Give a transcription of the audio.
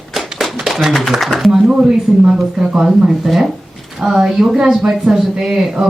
Thank you sir. Manu ಅವರು ಈ ಸಿನಿಮಾಗೋಸ್ಕರ ಕಾಲ್ ಮಾಡ್ತಾರೆ. ಯೋಗರಾಜ್ ಭಟ್ ಸರ್ ಜೊತೆ.